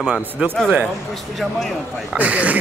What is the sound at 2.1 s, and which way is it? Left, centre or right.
Speech, right.